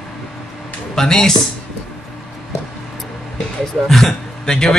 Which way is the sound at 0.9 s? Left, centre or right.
Centre.